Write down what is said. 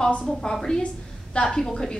Possible properties that people could be